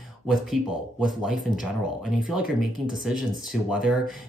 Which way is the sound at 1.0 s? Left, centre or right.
Centre.